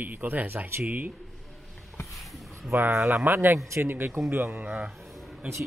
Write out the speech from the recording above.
Có thể giải trí và làm mát nhanh trên những cái cung đường anh chị.